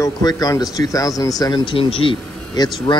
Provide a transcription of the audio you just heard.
Real quick on this 2017 Jeep. It's run.